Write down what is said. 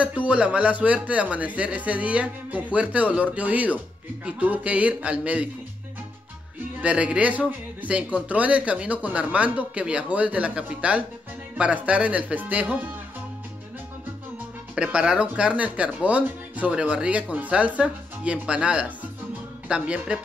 Tuvo la mala suerte de amanecer ese día con fuerte dolor de oído y tuvo que ir al médico. De regreso, se encontró en el camino con Armando, que viajó desde la capital para estar en el festejo. Prepararon carne al carbón, sobre barriga con salsa y empanadas. También prepararon.